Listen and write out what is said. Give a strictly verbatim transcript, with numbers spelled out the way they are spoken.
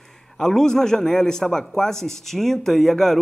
A luz na janela estava quase extinta e a garota